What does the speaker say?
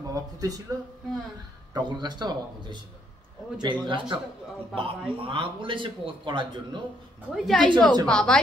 বাবা পুঁতেছিল, টগর গাছটা বাবা পুঁতেছিল, বেল গাছটা মা বলেছে করার জন্য। ওই যাই হোক, বাবাই।